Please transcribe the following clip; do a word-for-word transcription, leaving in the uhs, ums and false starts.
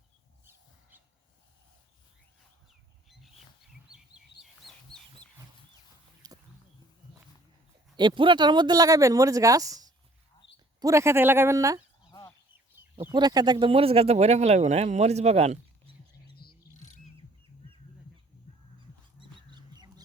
এই পুরাটার মধ্যে লাগাবেন মরিচ গাছ? পুরা খেতে লাগাবেন না? ও পুরা খেতে একদম মরিচ গাছ ভরে ফেলাবো না, মরিচ বাগান।